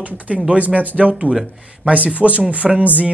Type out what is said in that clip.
Outro que tem 2 metros de altura. Mas se fosse um franzino,